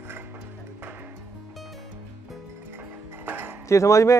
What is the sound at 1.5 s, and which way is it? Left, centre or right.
Music, centre.